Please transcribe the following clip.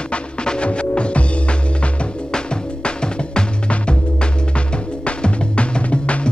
(no speech)